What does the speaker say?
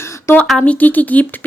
তো আমি কি কি গিফট